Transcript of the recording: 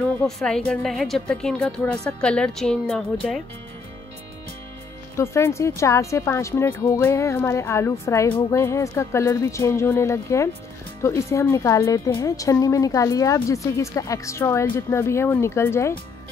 आलूओं को फ्राई करना है जब तक कि इनका थोड़ा सा कलर चेंज ना हो जाए। तो फ्रेंड्स ये 4 से 5 मिनट हो गए हैं, हमारे आलू फ्राई हो गए हैं, इसका कलर भी चेंज होने लग गया है। तो इसे हम निकाल लेते हैं। छन्नी में निकालिए आप, जिससे कि इसका एक्स्ट्रा ऑयल जितना भी है वो निकल जाए।